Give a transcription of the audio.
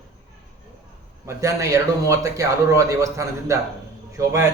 ಮಧ್ಯಾಹ್ನ 2:30ಕ್ಕೆ ಆಲೂರವ್ವ ದೇವಸ್ಥಾನದಿಂದ ಶೋಭಾಯಾತ್ರೆ.